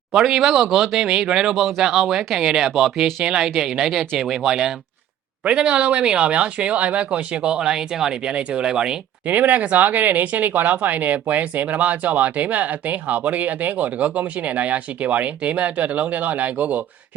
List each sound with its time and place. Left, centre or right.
0.1 s speech: centre
5.5 s speech: right
7.5 s speech: centre
8.2 s speech: right
9.2 s speech: right